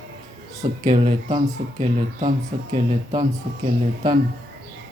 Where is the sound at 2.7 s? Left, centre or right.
Right.